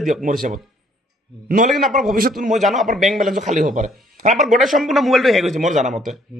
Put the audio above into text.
দিয়ক মোৰ হিচাপত। নহ'লে কিন্তু আপোনাৰ ভৱিষ্যতটো মই জানো আপোনাৰ বেংক বেলেঞ্চো খালী হ'ব পাৰে আৰু আপোনাৰ গোটেই সম্পূৰ্ণ মোবাইলটো শেষ হৈছে মোৰ জানা মতে।